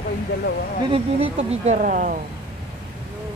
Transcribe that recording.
Binibini Tuguegarao.